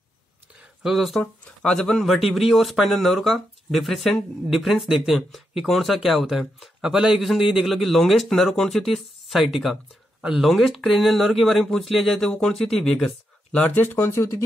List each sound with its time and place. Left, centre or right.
0.8 s speech: centre
1.2 s speech: centre
2.0 s speech: centre
13.7 s speech: left